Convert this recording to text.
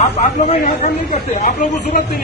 आप लोग यहाँ काम नहीं करते, आप लोगों को जरूरत नहीं।